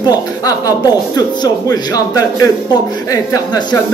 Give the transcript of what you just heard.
Porte. Ah bah bon, tout ça, moi je rentre dans le hip-hop international.